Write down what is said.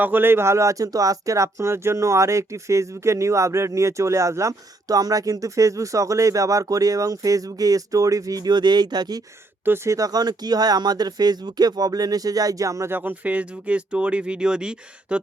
সকলেই ভালো আছেন। তো আজকের আপনার জন্য আরও একটি ফেসবুকে নিউ আপডেট নিয়ে চলে আসলাম। তো আমরা কিন্তু ফেসবুক সকলেই ব্যবহার করি এবং ফেসবুকে স্টোরি ভিডিও দিয়েই থাকি। তো সে তখন কি হয়, আমাদের ফেসবুকে প্রবলেম এসে যায় যে আমরা যখন ফেসবুকে স্টোরি ভিডিও দিই তো।